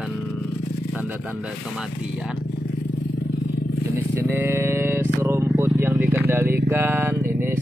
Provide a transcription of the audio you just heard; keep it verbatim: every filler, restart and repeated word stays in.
Tanda-tanda kematian. Jenis-jenis rumput yang dikendalikan ini.